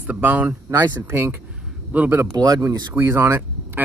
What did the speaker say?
The bone, nice and pink, a little bit of blood when you squeeze on it.